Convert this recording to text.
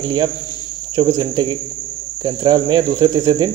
लिए आप 24 घंटे के अंतराल में या दूसरे तीसरे दिन।